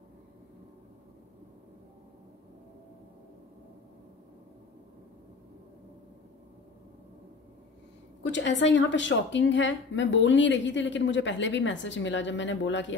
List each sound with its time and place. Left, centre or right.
8.2 s a woman's voice: left